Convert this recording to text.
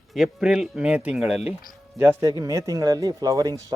April May ತಿಂಗಳಲ್ಲಿ, ಜಾಸ್ತಿಯಾಗಿ ಮೇ ತಿಂಗಳಲ್ಲಿ ಫ್ಲವರಿಂಗ್.